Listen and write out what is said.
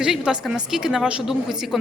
Скажіть, будь ласка, наскільки, на вашу думку, ці